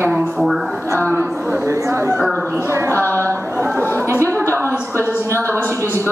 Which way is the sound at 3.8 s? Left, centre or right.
Left.